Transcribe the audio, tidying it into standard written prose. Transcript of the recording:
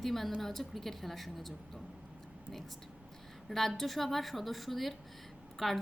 মান্ধানা হচ্ছে ক্রিকেট খেলার সঙ্গে যুক্ত। নেক্সট, রাজ্যসভার সদস্যদের।